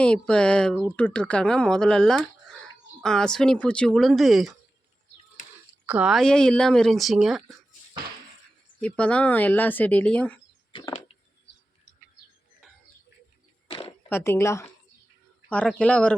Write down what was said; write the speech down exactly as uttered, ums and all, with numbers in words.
இப்போ விட்டுட்ருக்காங்க. முதல்லலாம் அஸ்வினி பூச்சி உளுந்து காயே இல்லாமல் இருந்துச்சுங்க. இப்போ தான் எல்லா செடியிலையும் பார்த்திங்களா, அரை கிலோ வரும்.